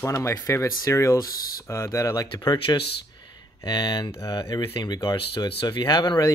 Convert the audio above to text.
One of my favorite cereals that I like to purchase, and everything regards to it. So if you haven't already